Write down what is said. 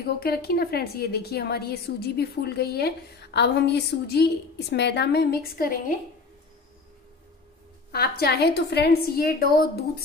भिगो के रखी ना फ्रेंड्स, ये देखिए हमारी ये सूजी भी फूल गई है। अब हम ये सूजी इस मैदा में मिक्स करेंगे। आप चाहें तो फ्रेंड्स ये डो दूध